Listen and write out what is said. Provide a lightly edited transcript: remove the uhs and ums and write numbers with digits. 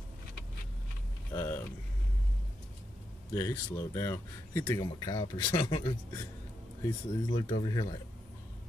Yeah, he slowed down. He think I'm a cop or something. He looked over here like.